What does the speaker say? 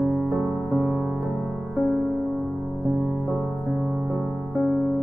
(no speech)